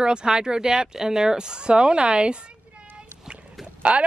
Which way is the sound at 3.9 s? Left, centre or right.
Right.